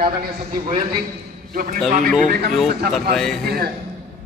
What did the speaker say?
सभी लोग योग कर रहे हैं।